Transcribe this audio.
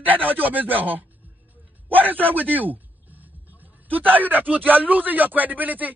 Dɛn na wogye wɔ Mzbel hɔ? What is wrong with you? To tell you the truth, you are losing your credibility.